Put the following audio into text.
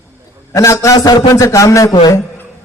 आणि आता सरपंच काम नाही कोय.